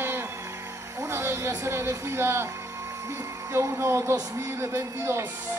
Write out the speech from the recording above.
Una de ellas será elegida Miss 1 2022.